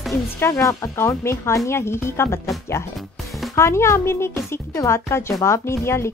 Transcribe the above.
Instagram account में हानिया ही ही का मतलब क्या है? हानिया आमिर ने किसी की भी बात का जवाब नहीं दिया।